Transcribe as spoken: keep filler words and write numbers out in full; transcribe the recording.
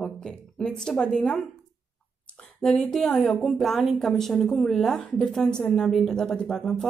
Okay, next பார்த்தீங்கன்னா இந்த நிதி ஆயோக்கும் பிளானிங் கமிஷனுக்கும் உள்ள டிஃப்ரென்ஸ் என்ன அப்படின்றத பற்றி பார்க்கலாம்.